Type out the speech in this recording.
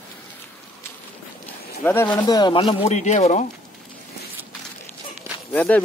விதை விழுந்து மண்ணை மூடிக்கிட்டே வரும். விதை.